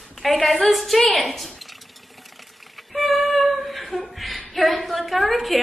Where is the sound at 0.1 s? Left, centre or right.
Centre.